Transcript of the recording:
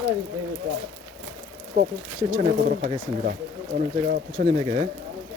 꼭 실천해 보도록 하겠습니다. 오늘 제가 부처님에게.